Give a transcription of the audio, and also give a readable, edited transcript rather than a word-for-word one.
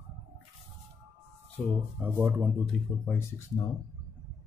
So I've got 1 2 3 4 5 6 now.